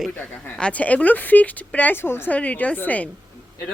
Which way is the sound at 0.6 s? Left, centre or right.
Centre.